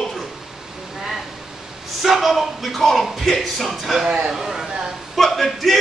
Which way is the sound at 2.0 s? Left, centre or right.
Centre.